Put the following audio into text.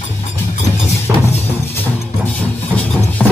(no speech)